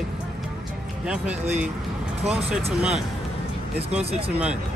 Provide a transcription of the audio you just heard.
Definitely closer to mine. It's closer to mine.